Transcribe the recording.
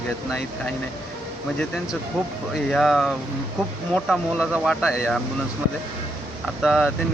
घेत नाहीत, काही नाही. म्हणजे त्यांचं खूप मोठा मोलाचा वाटा आहे या ॲम्ब्युलन्समध्ये. आता त्यांनी.